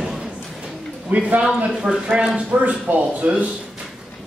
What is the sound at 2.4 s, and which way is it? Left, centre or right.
Speech, right.